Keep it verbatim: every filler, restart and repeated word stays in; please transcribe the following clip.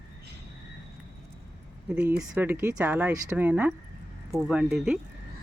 ఇది ఈశ్వరుడికి చాలా ఇష్టమైన పువ్వు అండి ఇది.